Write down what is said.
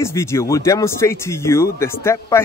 This video will demonstrate to you the step-by